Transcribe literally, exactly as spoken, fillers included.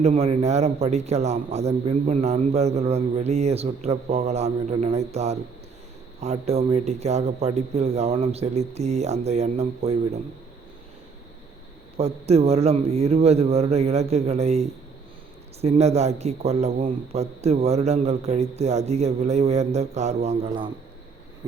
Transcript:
மணி நேரம் படிக்கலாம், அதன் பின்பு நண்பர்களுடன் வெளியே சுற்றப் போகலாம் என்று நினைத்தால் ஆட்டோமேட்டிக்காக படிப்பில் கவனம் செலுத்தி அந்த எண்ணம் போய்விடும். பத்து வருடம் இருபது வருட இலக்குகளை சின்னதாக்கி கொள்ளவும். பத்து வருடங்கள் கழித்து அதிக விலை உயர்ந்த கார் வாங்கலாம்.